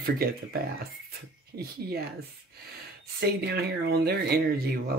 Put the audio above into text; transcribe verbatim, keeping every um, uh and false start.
Forget the past. Yes. See down here on their energy, well,